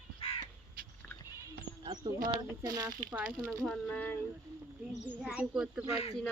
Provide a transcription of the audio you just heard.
আর তো ঘর দিচ্ছে না, তো পায়খানা ঘর নাই, কিছু করতে পারছি না।